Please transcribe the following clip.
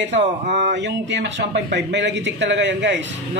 Ito, yung TMX 155, may lagitik talaga yan guys. No?